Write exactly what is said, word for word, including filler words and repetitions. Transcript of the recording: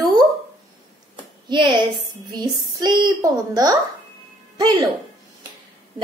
Yes, we sleep on the pillow.